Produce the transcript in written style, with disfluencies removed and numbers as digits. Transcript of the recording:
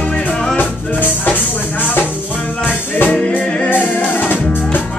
Understood how you and I were one like this.